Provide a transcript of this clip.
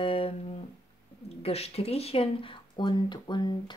gestrichen und